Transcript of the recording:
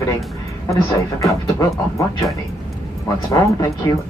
Evening and a safe and comfortable onward journey. Once more, thank you.